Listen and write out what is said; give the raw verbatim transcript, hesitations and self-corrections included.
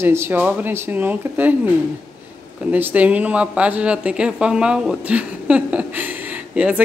Gente, obra a gente nunca termina. Quando a gente termina uma parte, já tem que reformar outra. E essa